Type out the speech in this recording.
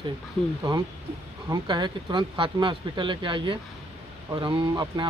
तो हम कहे कि तुरंत फातिमा हॉस्पिटल लेके आइए और हम अपने।